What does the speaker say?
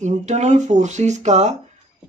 Internal forces का।